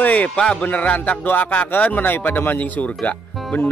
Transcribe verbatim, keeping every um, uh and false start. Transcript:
Wih, Pak, beneran tak doakaken menawi pada manjing surga. Bener.